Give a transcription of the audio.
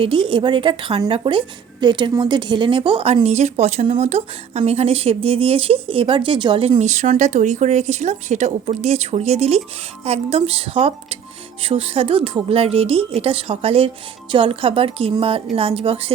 Ready. এবার এটা ঠান্ডা করে প্লেটের মধ্যে ঢেলে নেব আর নিজের পছন্দ মতো আমি এখানে শেপ দিয়ে দিয়েছি। এবার যে জলের মিশ্রণটা তৈরি করে রেখেছিলাম সেটা উপর দিয়ে ছড়িয়ে দিলেই একদম সফট সুস্বাদু ধোকলা রেডি। এটা সকালের জলখাবার কিংবা লাঞ্চ বক্সের।